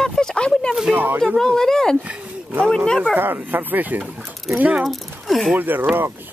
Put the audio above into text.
Fish. I would never be able to roll it in. I would never. Hard fishing. You No. Pull the rocks.